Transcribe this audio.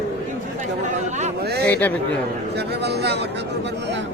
এইটা বিক্রি হবে।